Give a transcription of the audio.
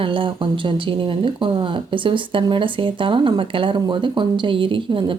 நல்லா கொஞ்சம் ஜீனி வந்து பிசுபிசு தன்மையோடு சேர்த்தாலும் நம்ம கிளறும் போது கொஞ்சம் இறுகி வந்து.